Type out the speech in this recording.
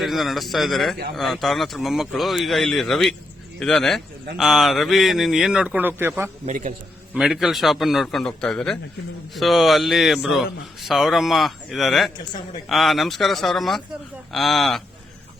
ನಡೆಸ್ತಾ ಇದ್ದಾರೆ ತಾರನಾಥ್ ಮೊಮ್ಮಕ್ಕಳು. ಈಗ ಇಲ್ಲಿ ರವಿ ಇದ್ದಾನೆ. ರವಿ, ನೀನ್ ಏನ್ ನೋಡ್ಕೊಂಡು ಹೋಗ್ತೀಯಪ್ಪ? Medical shop. Medical shop ಅನ್ನು ನೋಡ್ಕೊಂಡು ಹೋಗ್ತಾ ಇದ್ದಾರೆ. ಸೊ ಅಲ್ಲಿ ಇಬ್ರು ಸಾವಿರಮ್ಮ ಇದ್ದಾರೆ. ನಮಸ್ಕಾರ ಸಾವಿರಮ್ಮ.